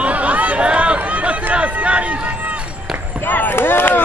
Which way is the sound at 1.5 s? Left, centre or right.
Right.